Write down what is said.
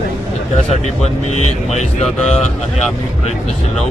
तर त्यासाठी पण मी महेशदादा आणि आम्ही प्रयत्नशील राहू.